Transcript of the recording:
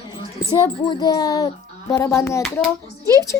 Це буде барабанне ядро дівчинка.